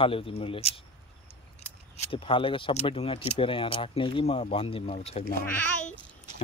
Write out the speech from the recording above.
फाल्यौ तिमीले? त्यो फालेको सबै ढुङ्गा टिपेर यहाँ राख्ने कि म भनिदिउँ अब छैन मामालाई?